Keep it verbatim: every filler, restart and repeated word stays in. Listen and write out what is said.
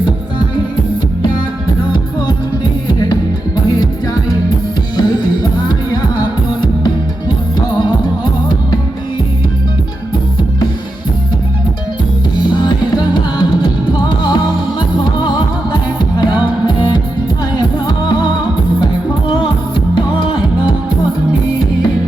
สงสัย ญาติน้องคนดี บ่เห็นใจ หรือที่ว่ายากจน ผมขอ มี ไอ้จะหาเงินทองมาขอแต่งขดองแพงไอ้พร้อมไปขอขอให้น้องคนดี